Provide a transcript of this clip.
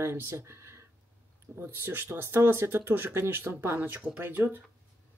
Вот все, что осталось, это тоже, конечно, в баночку пойдет.